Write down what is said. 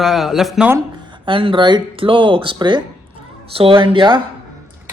Left non and రైట్లో ఒక spray. So and yeah.